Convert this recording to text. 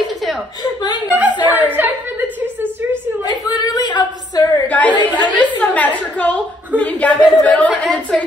Too. Mine absurd. Check for the two sisters who like. It's literally absurd. Guys, it's literally symmetrical. Me and Gabby in the middle, and the two.